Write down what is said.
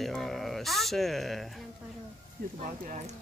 Ayos.